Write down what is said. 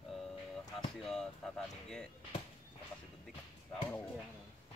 Hasil tatani ge pasti bedik raos.